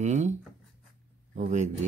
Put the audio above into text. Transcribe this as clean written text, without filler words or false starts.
Over.